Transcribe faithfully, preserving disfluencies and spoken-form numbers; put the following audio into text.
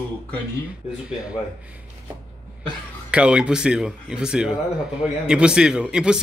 Caninho. Peso pena, vai. Caô, impossível, impossível. Caralho, o Ratão vai ganhar mesmo. Impossível, impossível.